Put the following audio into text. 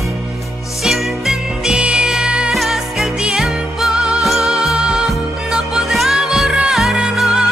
Si entendieras que el tiempo no podrá borrarnos.